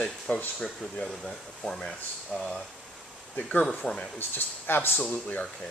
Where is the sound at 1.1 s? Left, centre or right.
Centre.